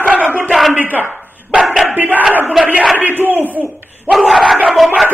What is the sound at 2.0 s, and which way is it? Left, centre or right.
Battle cry, right.